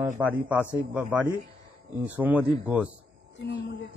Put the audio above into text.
বাড়ির পাশেই বাড়ি সৌম্যদীপ ঘোষ। তৃণমূলে।